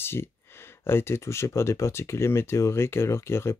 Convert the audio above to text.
A été touché par des particules météoriques alors qu'il.